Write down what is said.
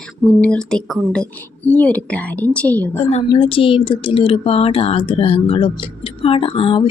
മുൻനിർത്തിക്കൊണ്ട് ഈ ഒരു കാര്യം ചെയ്യുക. നമ്മുടെ ജീവിതത്തിൽ ഒരുപാട് ആഗ്രഹങ്ങളും ഒരുപാട്.